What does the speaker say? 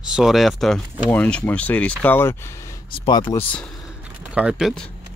Sought after orange Mercedes color, spotless carpet.